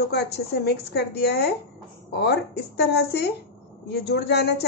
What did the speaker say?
को अच्छे से मिक्स कर दिया है और इस तरह से ये जुड़ जाना चाहिए।